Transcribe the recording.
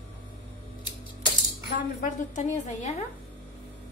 بعمل برضو التانية زيها.